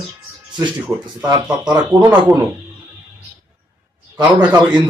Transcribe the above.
সৃষ্টি করতেছে। তারা কোনো না কোনো কারো না কারো।